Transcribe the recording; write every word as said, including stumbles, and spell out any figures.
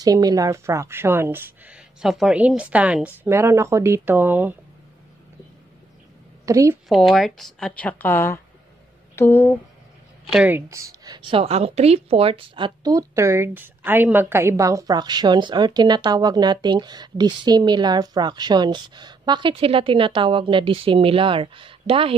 Similar fractions. So, for instance, meron ako ditong three fourths at saka two thirds. So, ang three fourths at two thirds ay magkaibang fractions or tinatawag nating dissimilar fractions. Bakit sila tinatawag na dissimilar? Dahil